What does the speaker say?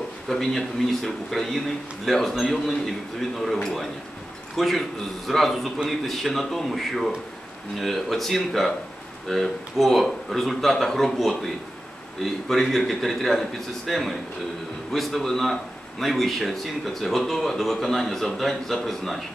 Кабінету міністрів України для ознайомлення і відповідного реагування. Хочу зразу зупинитися ще на тому, що оцінка по результатах роботи і перевірки територіальної підсистеми виставлена найвища оцінка – це готова до виконання завдань за призначенням.